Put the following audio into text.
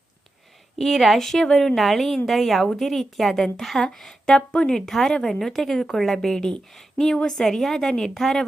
ಈ ರಾಶಿಯವರು ನಾಳೆಯಿಂದ ಯಾವುದೇ ರೀತಿಯಾದಂತಹ ತಪ್ಪು ನಿರ್ಧಾರವನ್ನು ತೆಗೆದುಕೊಳ್ಳಬೇಡಿ. ನೀವು ಸರಿಯಾದ ನಿರ್ಧಾರ.